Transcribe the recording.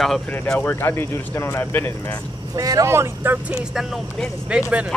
Out here putting that work. I need you to stand on that business, man. Man, I'm only 13, standing on business. Big business.